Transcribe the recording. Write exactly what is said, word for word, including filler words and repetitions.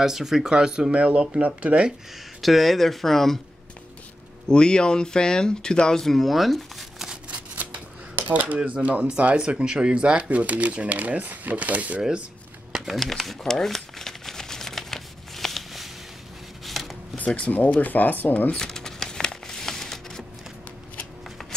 Some free cards to the mail open up today. Today they're from Leon Fan two thousand one. Hopefully there's a note inside so I can show you exactly what the username is. Looks like there is. And here's some cards. Looks like some older fossil ones.